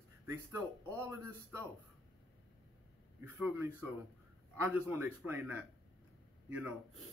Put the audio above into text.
They steal all of this stuff. You feel me? So I just want to explain that, you know.